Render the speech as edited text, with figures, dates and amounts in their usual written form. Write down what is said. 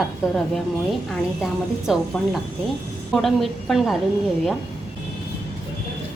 लागतं रव्यामुळे आणि त्यामध्ये चव पण लागते. थोडं मीठ पण घालून घेऊया.